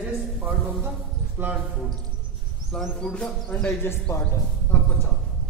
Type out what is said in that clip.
Part of the plant food, plant food का अनडाइजेस्ट part है अपचा।